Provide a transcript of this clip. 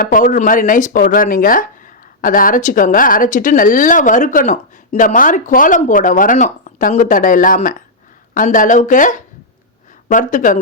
Powder மாதிரி nice பவுடராக நீங்கள் அதை அரைச்சிக்கோங்க. அரைச்சிட்டு நல்லா வறுக்கணும். இந்த மாதிரி கோலம் போட வரணும், தங்கு தடை இல்லாமல் அந்த அளவுக்கு வறுத்துக்கோங்க.